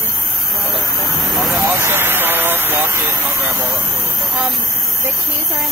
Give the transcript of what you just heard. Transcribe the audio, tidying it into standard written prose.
Okay. I'll shut the car off, lock it, and I'll grab all that for you. The keys are in.